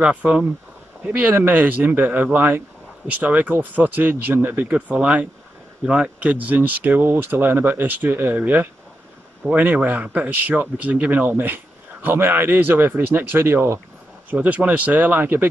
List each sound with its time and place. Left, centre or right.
0.0 s a man's voice: centre
14.3 s a man's voice: centre